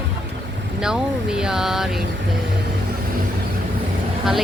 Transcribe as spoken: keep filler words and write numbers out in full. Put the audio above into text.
Now we are in the.